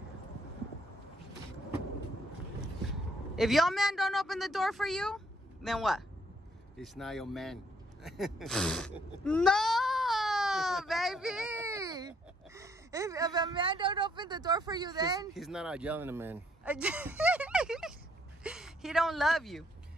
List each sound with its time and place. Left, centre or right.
2.6 s a man's voice: centre
8.0 s a sound: centre
12.5 s speech: centre
15.3 s speech: centre
18.4 s gasp: centre